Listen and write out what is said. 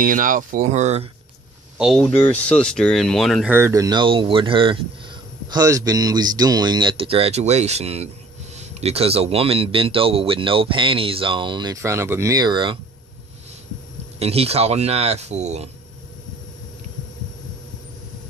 Out for her older sister and wanted her to know what her husband was doing at the graduation, because a woman bent over with no panties on in front of a mirror and he caught an eyeful.